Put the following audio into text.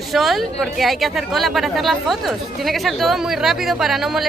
Sol, porque hay que hacer cola para hacer las fotos. Tiene que ser todo muy rápido para no molestar.